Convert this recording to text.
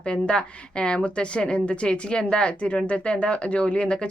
അപ്പം എന്താ മുത്തശ്ശൻ എന്താ ചേച്ചിക്ക് എന്താ തിരുവനന്തപുരത്ത് എന്താ ജോലി എന്നൊക്കെ.